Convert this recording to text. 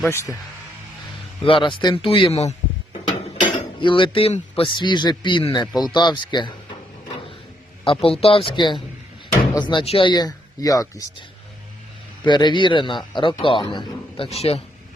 Бачите, зараз тентуємо і летим по свіже пінне полтавське. А полтавське означає якість. Перевірена роками. Так що.